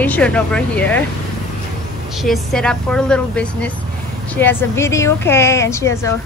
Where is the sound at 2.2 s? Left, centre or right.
Centre.